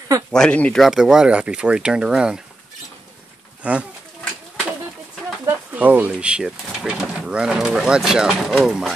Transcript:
Why didn't he drop the water off before he turned around? Huh? It's not that heavy. Holy shit. Freaking running over. Watch out. Oh my.